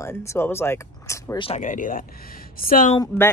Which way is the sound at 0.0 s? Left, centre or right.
Centre.